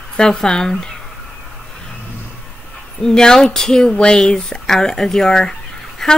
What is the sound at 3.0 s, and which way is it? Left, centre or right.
Speech, centre.